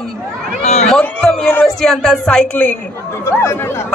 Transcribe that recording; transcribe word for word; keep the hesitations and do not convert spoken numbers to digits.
మొత్తం యూనివర్సిటీ అంతా సైక్లింగ్.